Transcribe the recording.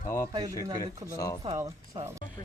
Hayırlı Tamam, teşekkür ederim. günlerde kullanın. Sağ ol. Sağ olun. Sağ olun.